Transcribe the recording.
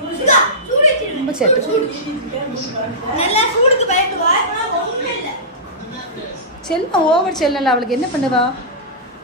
ரொம்ப சேட்டை. நல்லா சூடுக்கு பயப்படுவா. ஒண்ணுமே இல்ல. செல்லம் ஓவர் செல்லம் இல்லை, அவளுக்கு என்ன பண்ணுவா?